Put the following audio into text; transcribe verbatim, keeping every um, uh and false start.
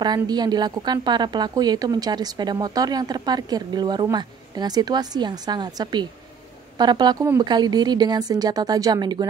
Operandi yang dilakukan para pelaku yaitu mencari sepeda motor yang terparkir di luar rumah dengan situasi yang sangat sepi. Para pelaku membekali diri dengan senjata tajam yang digunakan.